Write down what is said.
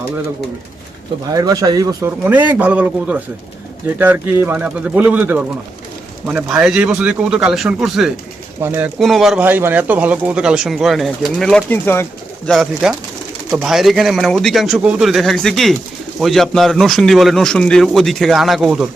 ভালো রেজাল্ট করবে। তো ভাইয়ের বাসায় এই বছর অনেক ভালো ভালো কবুতর আছে, যেটা আর কি মানে আপনাদের বলে বুঝতে পারবো না। মানে ভাই যে এই বছর যে কবুতর কালেকশন করছে, মানে কোনোবার ভাই মানে এত ভালো কবুতর কালেকশন করে নাই আর কি। এমনি লট কিনছে অনেক জায়গা থেকে। তো ভাইয়ের এখানে মানে অধিকাংশ কবুতরই দেখা গেছে কি ওই যে আপনার নরসিংদী বলে, নরসিংদীর ওদিক থেকে আনা কবুতর।